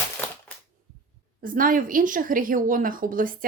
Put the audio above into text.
Знаю, в інших регіонах, областях.